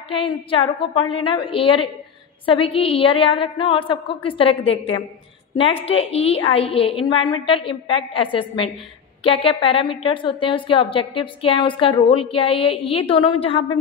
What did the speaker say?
है, इन चारों को पढ़ लेना, ईयर सभी की ईयर याद रखना और सबको किस तरह के देखते हैं। नेक्स्ट है EIA, environmental impact assessment, क्या क्या पैरामीटर्स होते हैं, उसके ऑब्जेक्टिव्स क्या हैं, उसका रोल क्या है, ये दोनों में जहाँ पे।